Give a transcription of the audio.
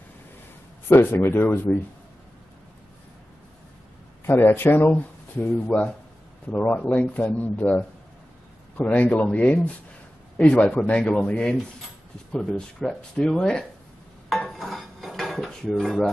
First thing we do is we cut our channel to the right length and put an angle on the ends. Easy way to put an angle on the ends, just put a bit of scrap steel there. Put your